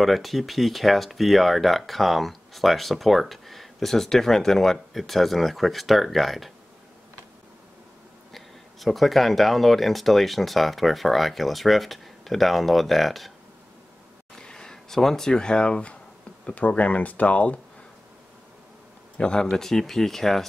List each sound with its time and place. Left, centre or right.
0.0 s speech: centre
8.3 s speech: centre
14.3 s speech: centre
19.1 s speech: centre
19.5 s speech: centre